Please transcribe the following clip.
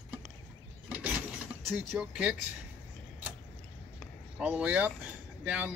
Two choke kicks, all the way up, down.